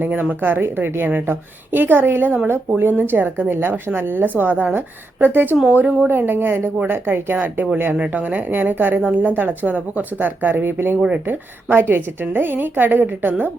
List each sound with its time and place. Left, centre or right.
0.0 s a woman's voice: right